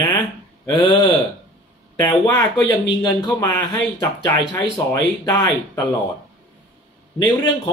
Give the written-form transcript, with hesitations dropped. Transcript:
นะ แต่ว่าก็ยังมีเงินเข้ามาให้จับจ่ายใช้สอยได้ตลอด ในเรื่องของ